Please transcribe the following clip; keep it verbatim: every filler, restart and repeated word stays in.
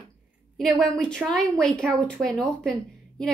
You know, when we try and wake our twin up and, you know,